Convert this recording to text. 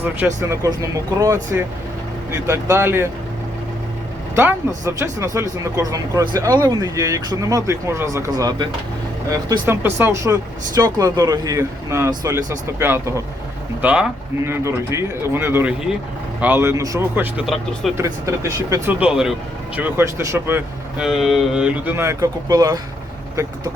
Запчасті на кожному кроці і так далі. Да, запчасті на Соліси на кожному кроці, але вони є. Якщо нема, то їх можна заказати. Хтось там писав, що стекла дорогі на Соліса 105-го. Да, не дорогі, вони дорогі, але ну що ви хочете, трактор стоїть 33 500 доларів. Чи ви хочете, щоб людина, яка купила таку